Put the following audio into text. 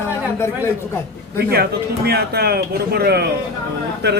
आमदारकीला इच्छुक आहे. ठीक आहे, आता तुम्ही आता बरोबर उत्तर.